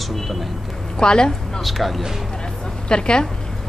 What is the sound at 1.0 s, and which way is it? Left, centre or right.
Speech, left.